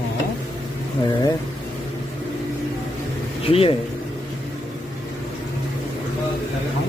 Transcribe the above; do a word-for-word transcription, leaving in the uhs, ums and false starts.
네. 죽이네.